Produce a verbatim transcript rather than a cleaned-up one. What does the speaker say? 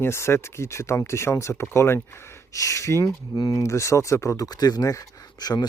Setki czy tam tysiące pokoleń świń wysoce produktywnych, przemysłowych.